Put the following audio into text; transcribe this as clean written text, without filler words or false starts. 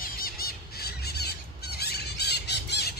(no speech)